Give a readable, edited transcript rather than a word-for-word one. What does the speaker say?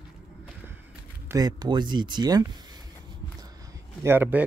Pe poziție, iar.